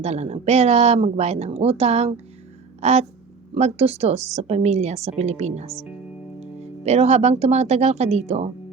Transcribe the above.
Magpadala ng pera, magbayad ng utang, at magtustos sa pamilya sa Pilipinas. Pero habang tumatagal ka dito,